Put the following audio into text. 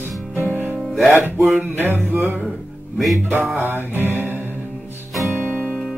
That were never made by hands.